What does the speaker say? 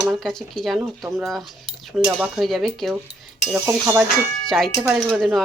আমার কাছে কি জানো, তোমরা শুনলে অবাক হয়ে যাবে, কেউ এরকম খাবার যে চাইতে পারে কোনোদিনও।